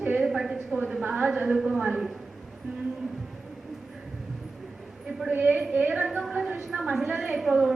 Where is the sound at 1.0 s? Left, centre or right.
Centre.